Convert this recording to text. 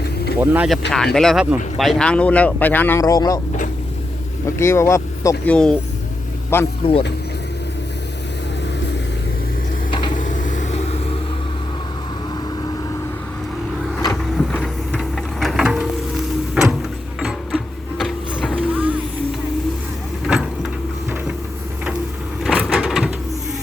ฝนน่าจะผ่านไปแล้วครับนู่นไปทางนู้นแล้วไปทางนางรองแล้ว เมื่อกี้บอกว่าตกอยู่ บ้านกรวด